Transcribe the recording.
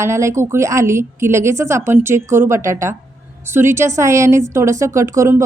पाण्याला एक उकळी आली की लगेचच आपण चेक करू बटाटा. सुरीच्या सहाय्याने थोडंसं कट करून.